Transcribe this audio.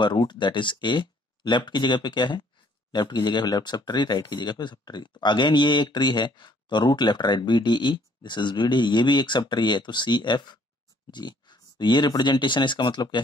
Root that is A, left की जगह पे क्या है, लेफ्ट की जगह पे left sub tree, right की जगह पे सब ट्री। तो अगेन ये एक ट्री है, तो root left right BDE, this is BD, ये भी एक सब ट्री है, तो CFG। तो ये रिप्रेजेंटेशन इसका मतलब क्या है?